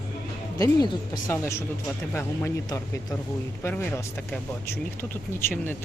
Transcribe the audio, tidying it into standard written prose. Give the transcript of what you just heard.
Де мені тут писали, що тут в АТБ гуманітаркою торгують? Перший раз таке бачу. Ніхто тут нічим не.